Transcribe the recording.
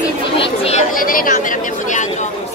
Luigi, le telecamere abbiamo dietro.